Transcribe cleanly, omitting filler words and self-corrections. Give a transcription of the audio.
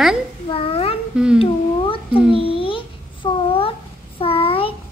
1 2 3 4 5.